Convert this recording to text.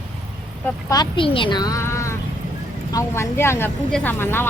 இப்போ பார்த்தீங்கன்னா அவங்க வந்து அங்கே பூஜை சாமான்லாம்.